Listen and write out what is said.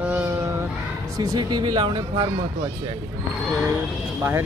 CCTV लावणे फार महत्त्वाचे आहे. बाहेर.